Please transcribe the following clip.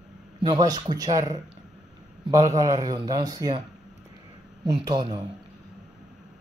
No va a escuchar, valga la redundancia, un tono.